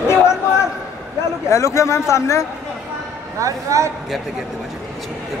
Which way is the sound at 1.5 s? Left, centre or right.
Left.